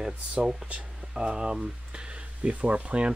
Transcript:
It's soaked before planting.